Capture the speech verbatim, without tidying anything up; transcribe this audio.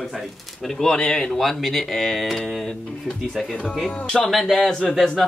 Exciting. I'm gonna go on air in one minute and fifty seconds, okay? Shawn Mendes with There's Nothing.